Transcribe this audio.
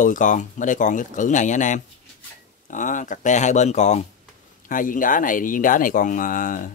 Còn bên đây còn cái cử này nha anh em. Đó, cặt te hai bên còn hai viên đá này, thì viên đá này còn.